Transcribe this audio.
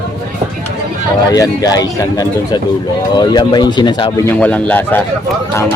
So ayan guys, hanggang dun sa dulo. O, yan ba yung sinasabi niyang walang lasa? Ang